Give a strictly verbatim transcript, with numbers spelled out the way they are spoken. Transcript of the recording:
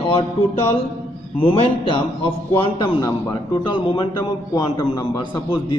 Or total momentum of quantum number, total momentum of quantum number, suppose this.